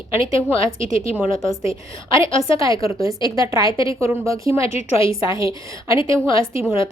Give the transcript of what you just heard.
आणि तेव्हाच इथे ती म्हणत असते, अरे असं काय करतोयस, एकदा ट्राय तरी करून बघ, ही माझी चॉईस आहे. आणि तेव्हाच ती म्हणत